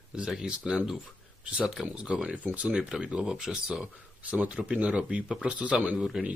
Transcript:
Z jakichś względów przysadka mózgowa nie funkcjonuje prawidłowo, przez co somatropina robi po prostu zamęt w organizmie.